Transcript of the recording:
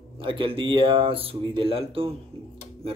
Aquel día subí del alto, me